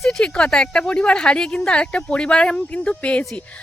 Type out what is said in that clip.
ঠিক কথা, একটা পরিবার হারিয়ে কিন্তু আরেকটা পরিবার আমি কিন্তু পেয়েছি।